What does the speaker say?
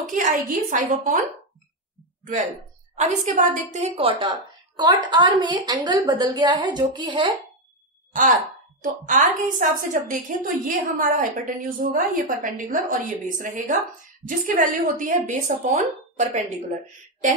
कि आएगी 5/12। अब इसके बाद देखते हैं cot are. Cot are में एंगल बदल गया है जो कि है आर. तो आर के हिसाब से जब देखें तो ये हमारा हाइपोटेन्यूज होगा, ये परपेंडिकुलर और ये बेस रहेगा, जिसकी वैल्यू होती है base upon perpendicular.